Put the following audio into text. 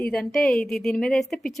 ఇదంటే ఇది దీని మీద వేస్తే పిచ్చి.